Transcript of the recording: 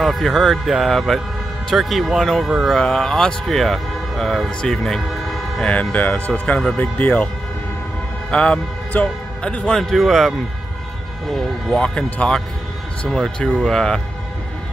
Know if you heard, but Turkey won over Austria this evening, and so it's kind of a big deal. So I just want to do a little walk and talk similar to